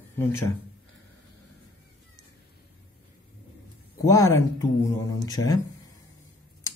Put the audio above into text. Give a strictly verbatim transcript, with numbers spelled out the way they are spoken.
Non c'è. quarantuno non c'è.